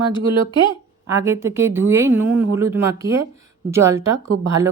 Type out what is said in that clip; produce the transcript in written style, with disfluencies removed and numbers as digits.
মাছগুলোকে আগে থেকে ধুয়ে নুন হলুদ মাখিয়ে জলটা খুব ভালো।